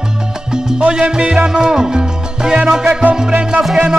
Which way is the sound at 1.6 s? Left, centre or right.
Right.